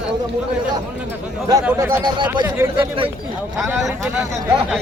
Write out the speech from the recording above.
जा, कुठं जाणार नाही, पैसे भेटत नाही.